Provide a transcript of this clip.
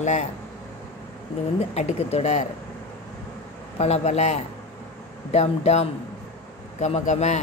இது வந்து அடுக்கு தொடர். பல பல, டம் டம், கம கம.